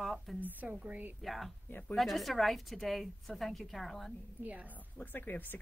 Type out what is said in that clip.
And so great. Yeah. Yep, that just arrived today. So thank you, Carolyn. Yeah. Looks like we have